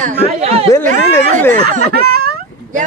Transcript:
Dele, dele, dele.